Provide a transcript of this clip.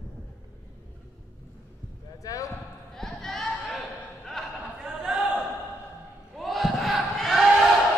加油！加油！